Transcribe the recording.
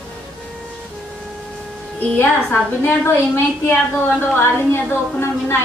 Iya, sabine do imai teya do ando alinga do okona mena.